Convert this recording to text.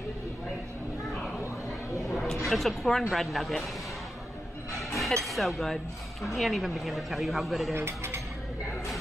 It's a cornbread nugget. It's so good. I can't even begin to tell you how good it is.